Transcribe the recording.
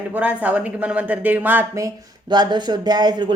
पुराण सावर्णिक मन्वंतर देवी महात्मे द्वादशोध्याय. श्री.